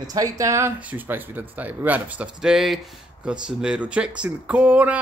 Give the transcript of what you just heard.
The tape down. She was supposed to be done today, but we had other stuff to do. Got some little tricks in the corner.